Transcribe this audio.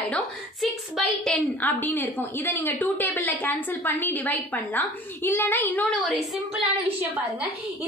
ஆகிடும். 6/10 அப்படின்னு இருக்கும். இதை நீங்கள் 2 டேபிளில் கேன்சல் பண்ணி டிவைட் பண்ணலாம். இல்லைன்னா இன்னொன்று ஒரு சிம்பிளான விஷயம் பாருங்க.